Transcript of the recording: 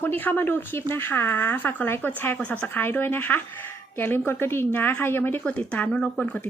คุณที่เข้ามาดูคลิปนะคะ ฝากกดไลค์กดแชร์กด subscribe ด้วยนะคะ อย่าลืมกดกระดิ่งนะใครยังไม่ได้กดติดตามรบกวนกดติด